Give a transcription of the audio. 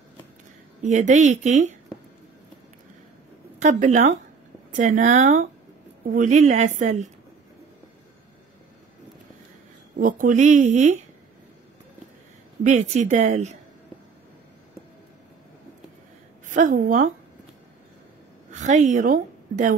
يديك قبل تناول العسل، وكلية باعتدال، فهو خير دواء.